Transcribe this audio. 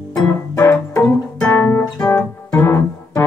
(no speech)